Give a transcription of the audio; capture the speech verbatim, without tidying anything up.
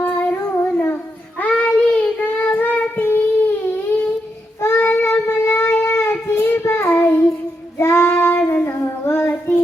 करून आली नवती, कलमलायाची बाई जाण नवती.